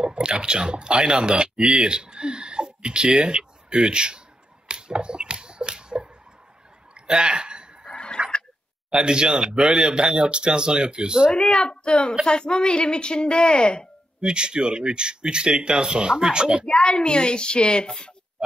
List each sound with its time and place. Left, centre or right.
0.0 s speech: right
4.6 s finger snapping: right
6.9 s a sound: right
8.9 s speech: right
11.5 s a woman's voice: left
14.2 s speech: right
16.6 s a woman's voice: left